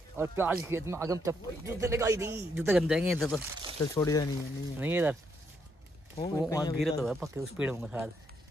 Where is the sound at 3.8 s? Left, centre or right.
Centre.